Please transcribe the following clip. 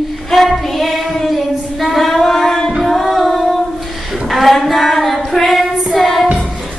Happy endings, now I know I'm not a princess.